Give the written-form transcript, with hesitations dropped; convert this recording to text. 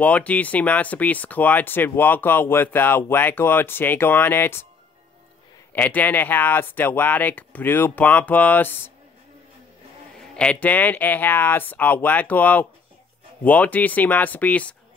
Walt Disney Masterpiece Collection logo with a regular jingle on it. And then it has the Raddic blue bumpers. And then it has a regular Walt Disney Masterpiece